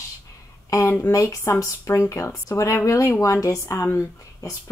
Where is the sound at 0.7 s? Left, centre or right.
Left.